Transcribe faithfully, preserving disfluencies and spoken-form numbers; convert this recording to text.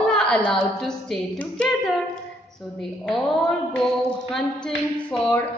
Are allowed to stay together. So they all go hunting for.